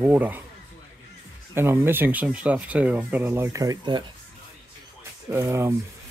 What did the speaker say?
Water. And I'm missing some stuff too. I've got to locate that.